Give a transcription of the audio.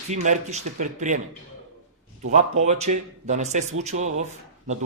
Какви мерки ще предприемем? Това повече да не се случва в